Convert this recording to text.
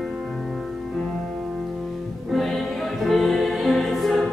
When your kids are